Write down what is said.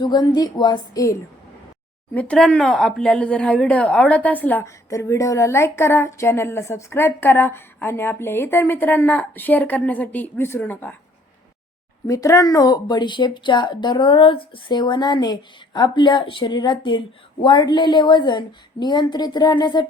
सुगंधी वास येईल. मित्रांनो, आपल्याला जर हा व्हिडिओ आवडत असला तर व्हिडिओला लाईक करा, चॅनलला सबस्क्राईब करा आणि आपल्या इतर मित्रांना शेअर करण्यासाठी विसरू नका. मित्रांनो, बडीशेपच्या दररोज सेवनाने आपल्या शरीरातील वाढलेले वजन नियंत्रित राहण्यासाठी.